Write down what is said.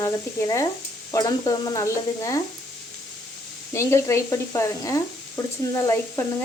அகத்திக்கீரை உடம்புக்கு ரொம்ப நல்லதுங்க. நீங்கள் ட்ரை பண்ணி பாருங்கள். பிடிச்சிருந்தா லைக் பண்ணுங்கள்.